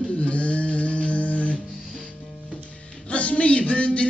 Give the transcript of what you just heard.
Ɣas ma ibeddel